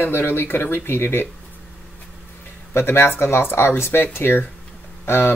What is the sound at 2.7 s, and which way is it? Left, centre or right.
Speech, left.